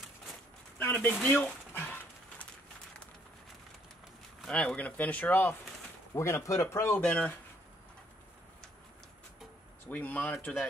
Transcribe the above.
Not a big deal. All right, we're gonna finish her off. We're gonna put a probe in her so we can monitor that.